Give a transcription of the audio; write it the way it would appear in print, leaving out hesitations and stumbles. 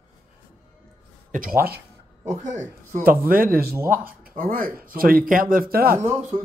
It's washing. Okay. So the lid is locked. All right. So you can't lift it up. I know. So.